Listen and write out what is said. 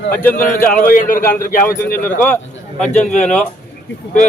18 నుంచి 60 ఏళ్ళ వరకు, అందరికి 59 ఏళ్ళ వరకు 18,000.